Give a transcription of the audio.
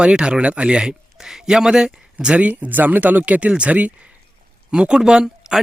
ठरवण्यात आली आहे. यामध्ये झरी, जामणी तालुक्यातील झरी, मुकुटबन.